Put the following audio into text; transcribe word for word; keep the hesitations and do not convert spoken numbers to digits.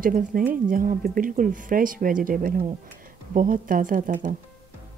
Vegetables लें जहाँ पे बिल्कुल फ्रेश वेजिटेबल हों, बहुत ताज़ा ताज़ा।